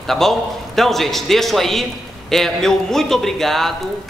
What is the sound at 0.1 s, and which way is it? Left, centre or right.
A man's voice, centre.